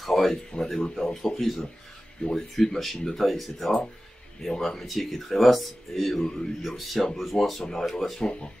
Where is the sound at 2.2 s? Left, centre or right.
Centre.